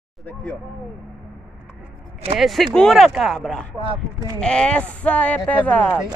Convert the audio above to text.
Daqui, ó. É, segura, cabra. Essa é pesada.